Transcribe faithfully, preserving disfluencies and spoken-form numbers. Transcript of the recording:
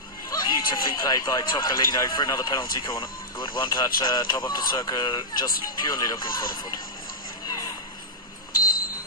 Beautifully played by Toccalino for another penalty corner. Good one touch, uh, top of the circle, just purely looking for the foot.